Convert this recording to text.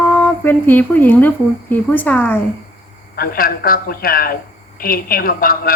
เป็นผีผู้หญิงหรือผีผู้ชาย บางครั้งก็ผู้ชายที่มาบอกเรา